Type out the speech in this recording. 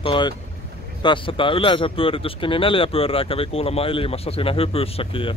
Toi tässä tää yleisöpyörityskin, niin neljä pyörää kävi kuulemma ilmassa siinä hypyssäkin.